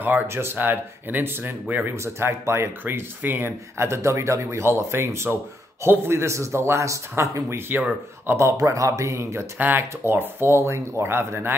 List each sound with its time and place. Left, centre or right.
0.3 s speech: right
2.1 s speech: right
9.6 s speech: right